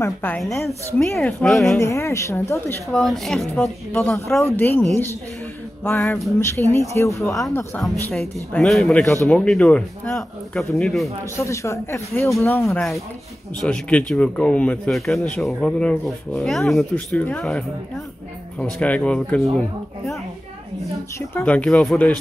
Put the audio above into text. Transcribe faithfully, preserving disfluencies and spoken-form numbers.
Maar pijn, hè? Het is meer gewoon Ja, ja. in de hersenen. Dat is gewoon echt wat, wat een groot ding is, waar misschien niet heel veel aandacht aan besteed is bij Nee, maar ik had hem ook niet door. Ja. Ik had hem niet door. Dus dat is wel echt heel belangrijk. Dus als je een keertje wil komen met uh, kennissen of wat dan ook, of uh, Ja. hier naartoe sturen, Ja. ga je gang. Ja. Gaan we eens kijken wat we kunnen doen. Ja, super. Dankjewel voor deze.